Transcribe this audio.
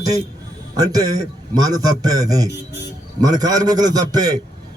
అంటే మన తప్పే, అది మన కార్మికుల తప్పే.